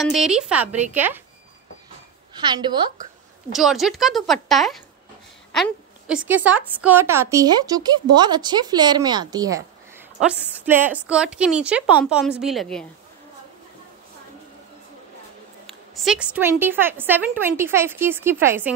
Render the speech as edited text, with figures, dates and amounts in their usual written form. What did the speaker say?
अंधेरी fabric है, handwork, georgette का दुपट्टा है एंड इसके साथ स्कर्ट आती है जो कि बहुत अच्छे फ्लेयर में आती है और स्कर्ट के नीचे पॉम पॉम्स भी लगे हैं। 625, 725 की इसकी प्राइसिंग।